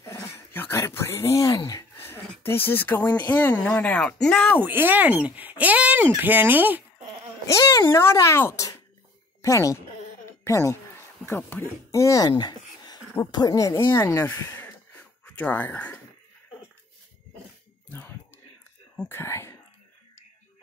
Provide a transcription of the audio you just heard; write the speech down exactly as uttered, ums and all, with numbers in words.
Y'all gotta put it in. This is going in, not out. No, in. In, Penny. In, not out. Penny. Penny. We gotta put it in. We're putting it in the dryer. No. Okay.